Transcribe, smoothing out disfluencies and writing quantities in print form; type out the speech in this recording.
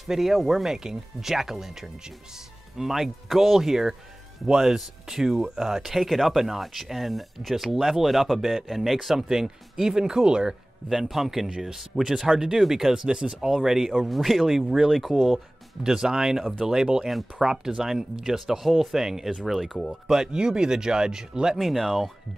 Video, we're making jack-o'-lantern juice. My goal here was to take it up a notch and just level it up a bit and make something even cooler than pumpkin juice, which is hard to do because this is already a really, really cool design of the label and prop design. Just the whole thing is really cool. But you be the judge. Let me know.